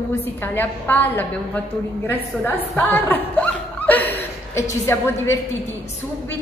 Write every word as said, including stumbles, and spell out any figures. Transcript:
Musicale a palla, abbiamo fatto un ingresso da star e ci siamo divertiti subito.